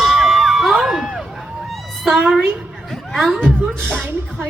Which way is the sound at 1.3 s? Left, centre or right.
Centre.